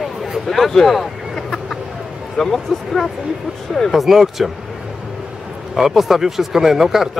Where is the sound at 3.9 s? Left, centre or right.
Centre.